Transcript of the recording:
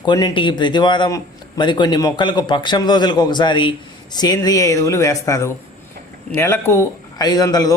కొన్నింటికి ప్రతివారం, మరికొన్ని మొక్కలకు పక్షం రోజులకు ఒకసారి సేంద్రియ ఎరువులు వేస్తారు. నెలకు 500.